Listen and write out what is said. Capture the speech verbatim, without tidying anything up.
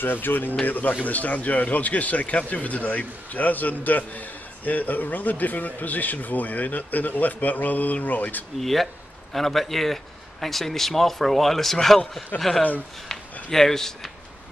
We have joining me at the back of the stand, Jared Hodgkiss, uh, captain for today, Jazz, and uh, a rather different position for you, in at, in at left back rather than right. Yeah, and I bet you ain't seen this smile for a while as well. um, yeah, it was.